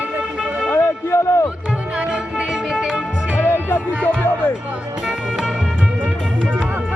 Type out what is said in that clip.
আরে কি হলো? নতুন আনন্দে মেতে উঠছে। আরে এটা কি ছবি হবে?